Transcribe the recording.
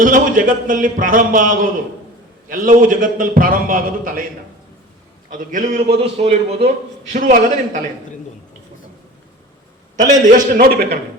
ಎಲ್ಲವೂ ಜಗತ್ತಿನಲ್ಲಿ ಪ್ರಾರಂಭ ಆಗೋದು, ಎಲ್ಲವೂ ಜಗತ್ತಿನಲ್ಲಿ ಪ್ರಾರಂಭ ಆಗೋದು ತಲೆಯಿಂದ. ಅದು ಗೆಲುವಿರ್ಬೋದು, ಸೋಲಿರ್ಬೋದು, ಶುರುವಾಗೋದು ನಿಮ್ಮ ತಲೆಯಿಂದ. ತಲೆಯಿಂದ ಎಷ್ಟು ನೋಡಿ ಬೇಕಾದ್ರೆ.